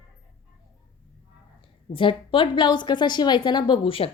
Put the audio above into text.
झटपट ब्लाऊज कसा शिवायचा ना बघू शकता.